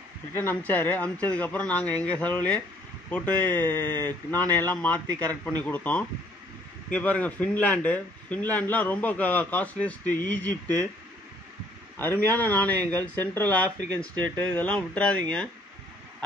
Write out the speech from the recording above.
Return அமிச்சார். அமிச்சதுக்கப்புறம் நாங்கள் எங்கள் செலவுலேயே போட்டு நாணயெல்லாம் மாற்றி கரெக்ட் பண்ணி கொடுத்தோம். இங்கே பாருங்கள், ஃபின்லாண்ட்லாம் ரொம்ப காஸ்ட்லியஸ்ட்டு. ஈஜிப்ட்டு, அருமையான நாணயங்கள். Central African state, இதெல்லாம் விட்டுறாதீங்க.